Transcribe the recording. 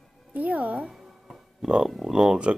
Yok. Ne olacak?